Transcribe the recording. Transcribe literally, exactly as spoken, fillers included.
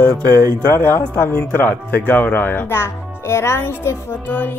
Pe intrarea asta am intrat, pe gaura aia. Da, erau niște fotolii.